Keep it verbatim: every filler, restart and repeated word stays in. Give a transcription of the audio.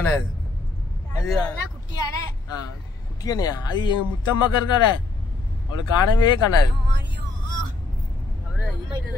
அது குட்டியான. ஆ, குட்டியானையா? அது எங்க முத்தம்மாக்கா இருக்காரே, அவளை காணவே காணாது.